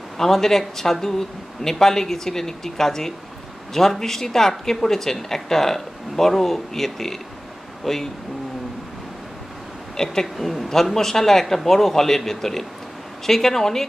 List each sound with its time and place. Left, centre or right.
0.2 s a woman's voice: centre
9.9 s speech: centre
10.2 s a woman's voice: centre